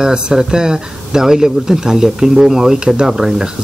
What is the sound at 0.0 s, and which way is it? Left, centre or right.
Speech, centre.